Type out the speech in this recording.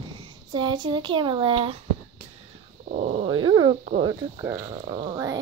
Say hi to the camera, Leia. Oh, you're a good girl.